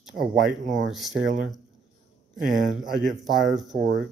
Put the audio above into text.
A white Lawrence Taylor. And I get fired for it.